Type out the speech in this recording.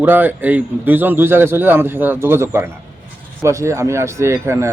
ওরা এই দুইজন দুই জায়গায় চলে যায়, আমাদের সাথে যোগাযোগ করে না। পাশে আমি আসছি এখানে।